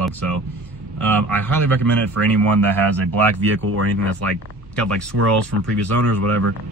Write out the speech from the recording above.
So I highly recommend it for anyone that has a black vehicle or anything that's like got like swirls from previous owners, whatever.